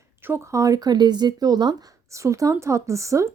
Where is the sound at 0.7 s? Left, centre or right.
Right.